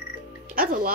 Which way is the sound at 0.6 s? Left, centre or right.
Right.